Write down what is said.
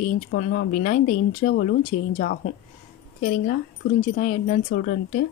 Change பண்ணோம் அப்படின்னா இந்த இன்டர்வலும் சேஞ்ச் ஆகும். சரிங்களா? புரிஞ்சுதான் என்னன்னு சொல்கிறேன்ட்டு.